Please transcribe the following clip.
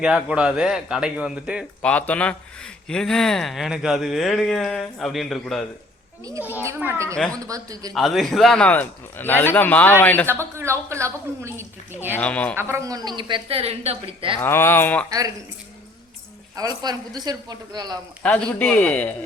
கேட்கக்கூடாது. கடைக்கு வந்துட்டு பார்த்தோன்னா ஏங்க எனக்கு அது வேணுங்க அப்படின்ற கூடாது. நீங்க திங்கவே மாட்டீங்க, மோந்து பார்த்து தூக்கி. அதுக்கு தான் நான் அதுக்கு தான் மாவு வாங்கிட்டு லபக்கு லபக்கு லபக்குன்னு முழுங்கிட்டு இருப்பீங்க. ஆமா. அப்புறம் உங்க நீங்க பெத்த ரெண்டு அப்படித்த. ஆமா ஆமா. அவர் அவளை பாருங்க, புது செருப்பு போட்டுக்கிறாளாமா. ராஜ்குட்டி.